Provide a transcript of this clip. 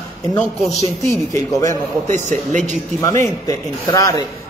E non consentivi che il governo potesse legittimamente entrare.